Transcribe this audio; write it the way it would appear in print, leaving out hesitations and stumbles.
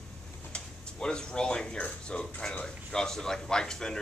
What is rolling here? So kind of like Josh said, like a bike fender.